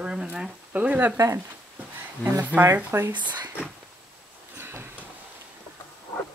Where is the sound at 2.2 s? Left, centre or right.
Left.